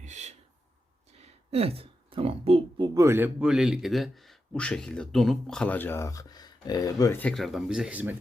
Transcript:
Evet, tamam. Bu böyle, böylelikle de bu şekilde donup kalacak. Böyle tekrardan bize hizmet.